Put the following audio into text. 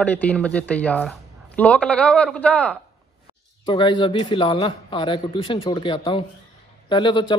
3:30 बजे तैयार, लॉक लगा हुआ, रुक जा। तो गाइज अभी फ़िलहाल ना आर्या को ट्यूशन छोड़ के आता हूँ। पहले तो चला।